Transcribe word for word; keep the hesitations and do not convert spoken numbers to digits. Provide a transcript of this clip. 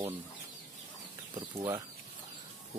Berbuah.